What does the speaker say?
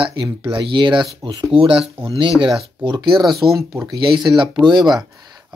En playeras oscuras o negras. ¿Por qué razón? Porque ya hice la prueba.